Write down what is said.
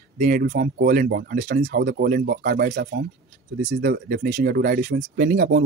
Then it will form covalent bond. Understanding how the covalent carbides are formed. So this is the definition you have to write, students. Depending upon